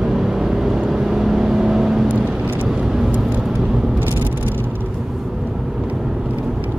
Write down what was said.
(no speech)